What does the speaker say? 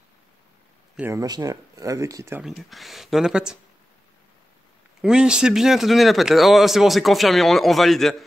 Il y a ma machine à laver qui est terminée. Donne la patte. Oui, c'est bien, t'as donné la patte. Oh, c'est bon, c'est confirmé, on valide.